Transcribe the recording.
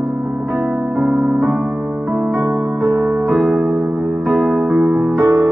(no speech)